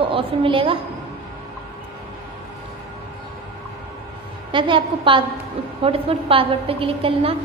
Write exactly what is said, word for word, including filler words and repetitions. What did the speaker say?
Option मिलेगा। यहाँ से आपको पास हॉटस्पॉट पासवर्ड पे क्लिक कर लेना।